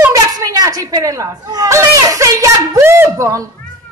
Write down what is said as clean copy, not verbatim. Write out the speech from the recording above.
як свинячий перелаз. Лисий, як бубон.